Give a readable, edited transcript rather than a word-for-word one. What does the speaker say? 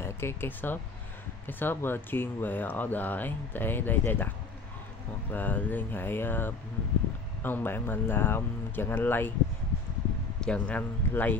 Cái shop chuyên về order ấy để đặt, hoặc là liên hệ ông bạn mình là ông Trần Anh Lây, Trần Anh Lây.